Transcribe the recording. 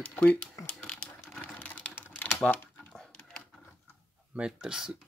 Qui va a mettersi.